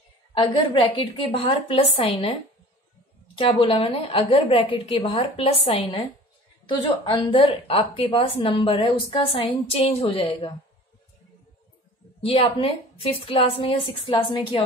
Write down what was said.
अगर ब्रैकेट के बाहर प्लस साइन है, क्या बोला मैंने, अगर ब्रैकेट के बाहर प्लस साइन है तो जो अंदर आपके पास नंबर है उसका साइन चेंज हो जाएगा। ये आपने फिफ्थ क्लास में या सिक्स्थ क्लास में किया।